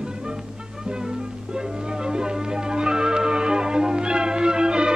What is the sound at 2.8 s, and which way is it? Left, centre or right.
Music, right.